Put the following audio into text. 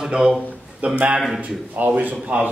To know the magnitude, always a positive.